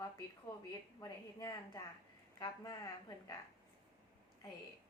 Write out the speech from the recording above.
ว่าปิดโควิดบ่ได้เฮ็ดงานจ้ะกลับมาเพิ่นก็ ไอ้